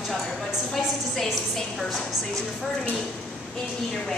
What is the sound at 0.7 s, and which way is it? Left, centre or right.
A woman's voice, centre.